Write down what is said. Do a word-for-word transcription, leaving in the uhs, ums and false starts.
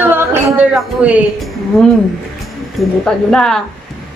Mga kinder ako eh. Hmm. Limutan nyo na.